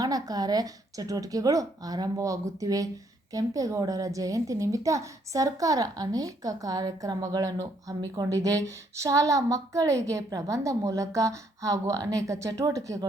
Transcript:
ಕಾರ್ಯ ಚಟುವಟಿಕೆಗಳು ಆರಂಭವಾಗುತ್ತಿವೆ. ಕೆಂಪೇಗೌಡರ ಜಯಂತಿ ನಿಮಿತ್ತ ಸರ್ಕಾರ ಅನೇಕ ಕಾರ್ಯಕ್ರಮಗಳನ್ನು ಹಮ್ಮಿಕೊಂಡಿದೆ. ಶಾಲಾ ಮಕ್ಕಳಿಗೆ ಪ್ರಬಂಧ ಮೂಲಕ ಹಾಗೂ ಅನೇಕ ಚಟುವಟಿಕೆಗಳು.